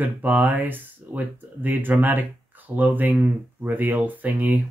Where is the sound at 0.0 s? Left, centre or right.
Right.